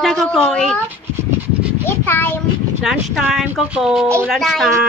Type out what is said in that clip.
Na, Coco, 8. Eat time. Lunchtime, Coco. Lunchtime.